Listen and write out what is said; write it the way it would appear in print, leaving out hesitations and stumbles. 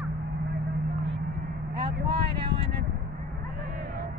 Out wide, Owen.